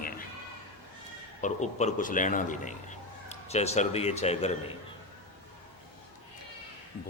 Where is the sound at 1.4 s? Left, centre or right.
Centre.